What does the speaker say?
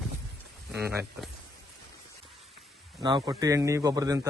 ಆಯ್ತು. ನಾವು ಕೊಟ್ಟು ಎಣ್ಣೆ ಗೊಬ್ಬರದಿಂದ.